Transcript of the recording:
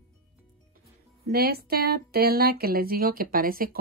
De esta tela que les digo que parece